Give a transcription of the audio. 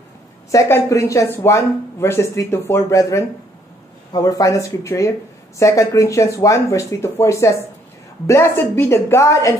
2 Corinthians 1 verses 3 to 4, brethren. Our final scripture here. 2 Corinthians 1 verse 3 to 4 says, "Blessed be the God and